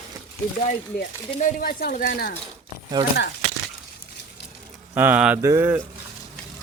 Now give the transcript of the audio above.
ഇതായിട്ടില്ല. ഇതിന്റെ ഒരു വശം ഉള്ളതാനാ. എവിടെ? ആ, അത്.